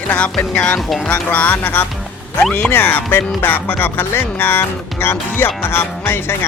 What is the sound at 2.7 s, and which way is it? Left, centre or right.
Speech, left.